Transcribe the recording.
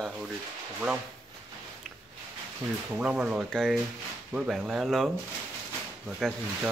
Hồ điệp khủng long. Hồ điệp khủng long là loài cây với bản lá lớn và cây thường cho.